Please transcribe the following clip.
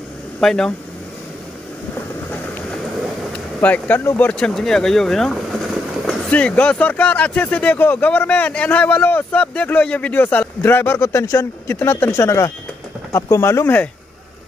Pait nong. Pait katnu bor chem jingeh ka yoo phi nong. See, सरकार अच्छे से देखो, government, NHAI वालों, सब देख लो ये वीडियो साला। ड्राइवर को टेंशन, कितना टेंशन होगा, आपको मालूम है?